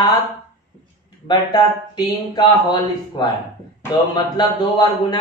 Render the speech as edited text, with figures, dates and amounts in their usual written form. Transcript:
7/3 का whole square, तो मतलब दो बार गुना।